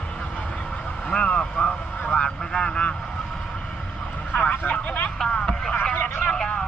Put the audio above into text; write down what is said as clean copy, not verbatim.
ไม่ออกก็กวาดไม่ได้นะ ขาขยับได้ไหมขาขยับได้ไหม